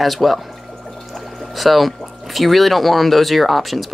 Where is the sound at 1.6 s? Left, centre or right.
Centre.